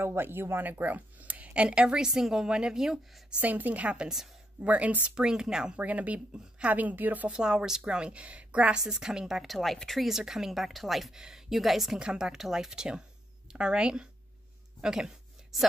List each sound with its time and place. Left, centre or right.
0.0 s speech: right
0.7 s speech: right
2.0 s a woman's voice: centre
3.3 s speech: right; by 5.8 s centre
5.8 s speech: right
7.2 s a woman's voice: centre
8.9 s a woman's voice: centre
9.5 s speech: centre
10.0 s a woman's voice: centre
12.0 s a woman's voice: centre
14.8 s a sound: centre